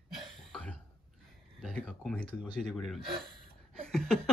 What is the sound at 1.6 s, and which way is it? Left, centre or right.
Speech, centre.